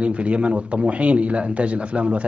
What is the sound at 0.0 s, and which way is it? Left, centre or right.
Speech, right.